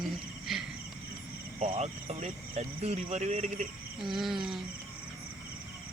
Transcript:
பார்க்க அப்படியே தந்தூரி மாதிரியே இருக்குது. ம்.